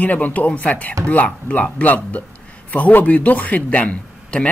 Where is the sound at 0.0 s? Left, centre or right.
Left.